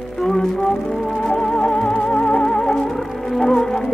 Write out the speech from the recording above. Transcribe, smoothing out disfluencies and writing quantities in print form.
Sul tuo cuor.